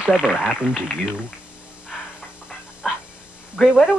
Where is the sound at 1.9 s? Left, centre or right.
Centre.